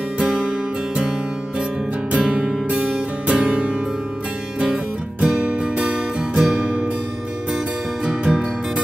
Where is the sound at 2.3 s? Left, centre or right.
Right.